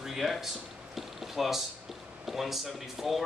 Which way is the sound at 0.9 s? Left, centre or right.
Centre.